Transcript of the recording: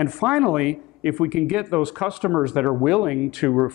And finally, if we can get those customers that are willing to